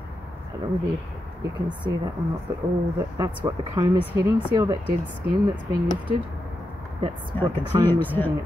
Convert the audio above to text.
I don't know whether you can see that or not, but all that, that's what the comb is hitting. See all that dead skin that's being lifted? That's what the comb was hitting.